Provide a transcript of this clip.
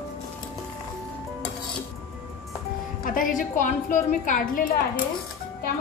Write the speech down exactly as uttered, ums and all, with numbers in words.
आता हे जे कॉर्नफ्लोअर मी काढलेलं आहे.